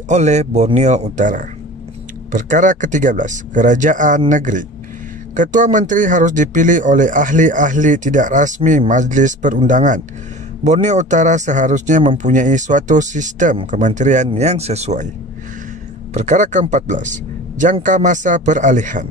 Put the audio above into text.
Oleh Borneo Utara. Perkara ke-13, Kerajaan Negeri. Ketua Menteri harus dipilih oleh ahli-ahli tidak rasmi Majlis Perundangan. Borneo Utara seharusnya mempunyai suatu sistem kementerian yang sesuai. Perkara ke-14, Jangka masa peralihan.